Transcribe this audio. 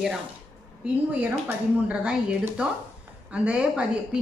பின் உயரம் 13.5 தான் எடுத்தோம். அந்த.